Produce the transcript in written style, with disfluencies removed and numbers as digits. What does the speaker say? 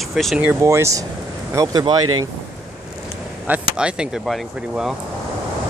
Fishing here, boys. I hope they're biting. I think they're biting pretty well.